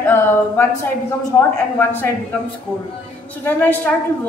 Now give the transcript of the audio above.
One side becomes hot and one side becomes cold. So then I started.